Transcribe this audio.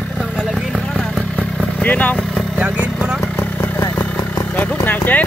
Cái thường này là ghim của nó nè. Ghim không? Dạ ghim của nó. Cái này. Rồi khúc nào chế?